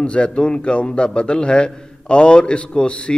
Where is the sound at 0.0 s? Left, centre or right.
Left.